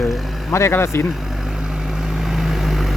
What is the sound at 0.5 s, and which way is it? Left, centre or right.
Speech, left.